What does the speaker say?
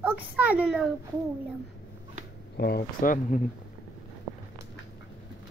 Оксана нам курям. А, Оксана.